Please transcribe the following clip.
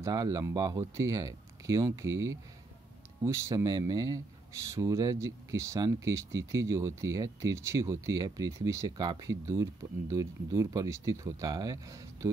लंबा होती है, क्योंकि उस समय में सूरज की सन की स्थिति जो होती है तिरछी होती है, पृथ्वी से काफ़ी दूर दूर दूर पर स्थित होता है। तो।